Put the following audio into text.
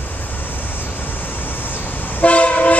(no speech)